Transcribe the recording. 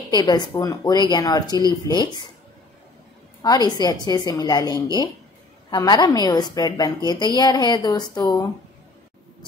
1 tablespoon oregano और chilli flakes और इसे अच्छे से मिला लेंगे। हमारा मेयो स्प्रेड बनके तैयार है दोस्तों।